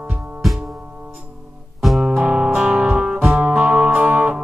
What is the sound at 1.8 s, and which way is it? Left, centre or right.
Music, centre.